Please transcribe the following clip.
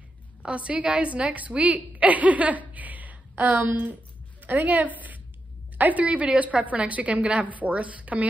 I'll see you guys next week. I think I have 3 videos prepped for next week. I'm gonna have a fourth coming